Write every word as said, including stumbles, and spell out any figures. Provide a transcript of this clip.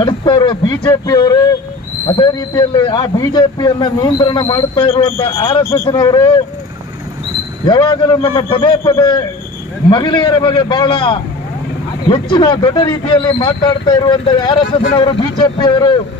ನಡೆಸ್ತಾ ಇರುವ ಬಿಜೆಪಿಯವರು, ಅದೇ ರೀತಿಯಲ್ಲಿ ಆ ಬಿಜೆಪಿಯನ್ನ ನಿಯಂತ್ರಣ ಮಾಡ್ತಾ ಇರುವಂತಹ ಆರ್ ಎಸ್ ಎಸ್ನವರು ಯಾವಾಗಲೂ ನಮ್ಮ ಪದೇ ಪದೇ ಮಹಿಳೆಯರ ಬಗ್ಗೆ ಬಹಳ ಹೆಚ್ಚಿನ ದೊಡ್ಡ ರೀತಿಯಲ್ಲಿ ಮಾತಾಡ್ತಾ ಇರುವಂತಹ R S S ನವರು, ಬಿಜೆಪಿಯವರು.